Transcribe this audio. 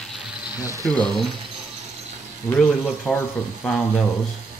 Got two of them. Really looked hard for found those.